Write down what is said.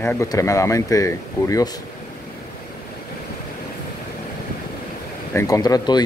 Es algo extremadamente curioso encontrar todo.